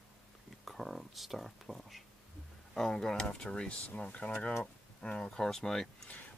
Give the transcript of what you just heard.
Current start plot. Oh, I'm going to have to now can I go? Now, of course, my